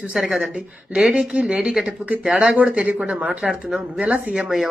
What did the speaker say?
చూశారు కదండి, లేడీకి లేడీ గెటప్కి తేడా కూడా తెలియకుండా మాట్లాడుతున్నావు, నువ్వెలా సీఎం అయ్యావు?